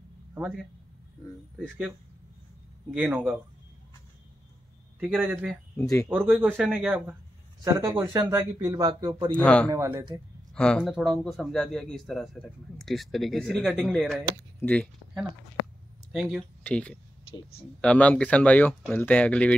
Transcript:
समझ गए? तो इसके गेन होगा। ठीक है रजत भैया जी। और कोई क्वेश्चन है क्या आपका? सर का क्वेश्चन था कि पील बाग के ऊपर ये रखने वाले थे, हाँ। हमने थोड़ा उनको समझा दिया कि इस तरह से रखना है, किस तरीके से तीसरी कटिंग ले रहे हैं जी, है ना। Thank you. ठीक है, ठीक। राम राम किसान भाइयों, मिलते हैं अगली।